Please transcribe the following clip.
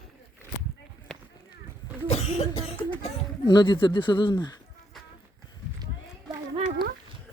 नदी तर दिसतच नाही.